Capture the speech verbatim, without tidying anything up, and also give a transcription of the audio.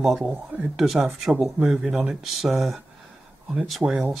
Model, it does have trouble moving on its uh, on its wheels.